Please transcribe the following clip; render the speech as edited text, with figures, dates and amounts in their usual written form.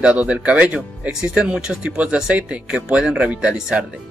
Cuidado del cabello. Existen muchos tipos de aceite que pueden revitalizarle.